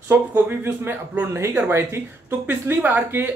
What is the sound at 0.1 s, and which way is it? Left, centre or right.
Speech, right.